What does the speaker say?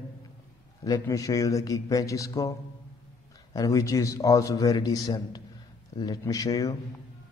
Let me show you the Geekbench score, and which is also very decent. Let me show you.